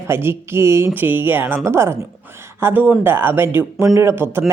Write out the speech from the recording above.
ഭജിക്കുകയും ചെയ്യുകയാണെന്ന് പറഞ്ഞു. അതുകൊണ്ട് അവൻ രുക്മിണിയുടെ പുത്രനെ.